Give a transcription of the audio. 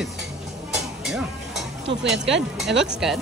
Yeah. Hopefully it's good. It looks good.